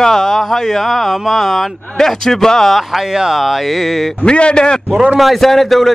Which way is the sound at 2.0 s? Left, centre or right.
Centre.